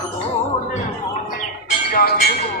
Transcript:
মনে মনে জাগে।